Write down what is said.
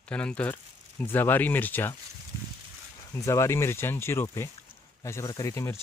त्यानंतर जवारी मिरच्या, जवारी मिरच्यांची रोपे अशा प्रकारे इथे मिरच्या.